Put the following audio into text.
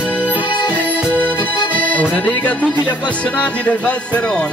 Una dedica a tutti gli appassionati del Valserone.